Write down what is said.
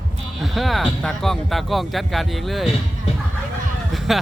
ตากล้อง ตากล้องจัดการเองเลย